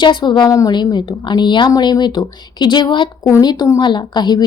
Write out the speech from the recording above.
स्वभावामुळे मिळतो आणि यामुळे मिळतो की जेव्हा कोणी तुम्हाला काही.